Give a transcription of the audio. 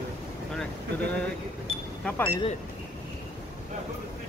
Alright, to the car park, is it?